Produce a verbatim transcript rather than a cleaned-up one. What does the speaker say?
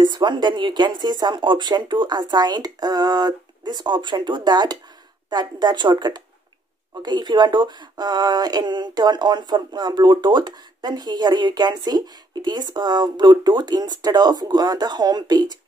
This one, then you can see some option to assign uh, this option to that that that shortcut. Okay, if you want to uh, in turn on for uh, Bluetooth, then here you can see it is uh, Bluetooth instead of uh, the home page.